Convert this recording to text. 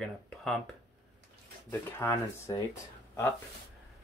We're gonna pump the condensate up.